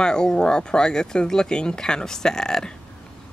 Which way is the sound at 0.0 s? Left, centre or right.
Centre.